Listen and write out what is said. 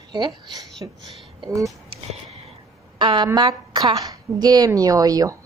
Amakka g'emyoyo.